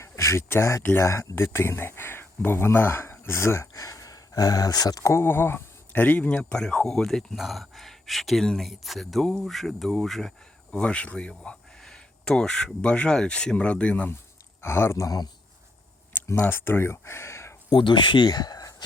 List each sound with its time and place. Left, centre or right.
0.0 s speech: left
3.8 s speech: left
5.1 s speech: left
14.6 s speech: left
15.0 s a man's voice: left
16.4 s speech: left
18.2 s speech: left